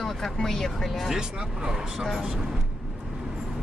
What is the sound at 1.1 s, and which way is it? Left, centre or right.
Speech, centre.